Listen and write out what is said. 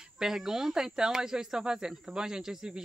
Pergunta, então, é o que eu estou fazendo, tá bom, gente? Esse vídeo.